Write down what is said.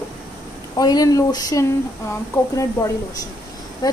Oil and lotion, coconut body lotion.